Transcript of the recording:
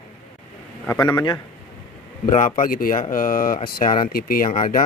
apa namanya, berapa gitu ya siaran TV yang ada.